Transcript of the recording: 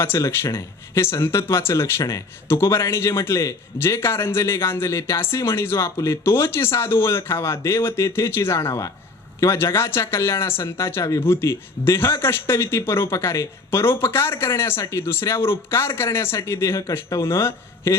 लक्षण आहे, हे संतत्वाचं लक्षण आहे. तुकोबारायांनी जे म्हटले, जे का रंजले गांजले त्यासी म्हणी जो आपुले, तोची साधू ओळखावा देव तेथेची जाणावा. किंवा जगाच्या कल्याणा संताच्या विभूती, देह कष्टविती परोपकारे, परोपकार करण्यासाठी, दुसऱ्यावर उपकार करण्यासाठी देह कष्टवणं हे.